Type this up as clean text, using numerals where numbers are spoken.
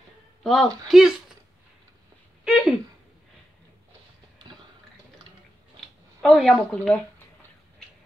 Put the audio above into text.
Wow, taste. Ова јаболко добро.